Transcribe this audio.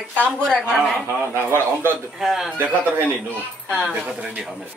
काम हो रहा है घर में। हाँ ना, हम तो देखत रहे नहीं नु। देखत रहे हमें।